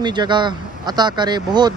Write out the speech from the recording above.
में जगह अता करे। बहुत।